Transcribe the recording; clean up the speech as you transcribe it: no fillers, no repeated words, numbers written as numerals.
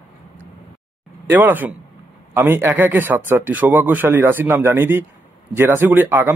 এবার আসুন আমি একে একে 7-7টি সৌভাগ্যশালী রাশির নাম জানিয়ে দিই, যে রাশিগুলি আগামী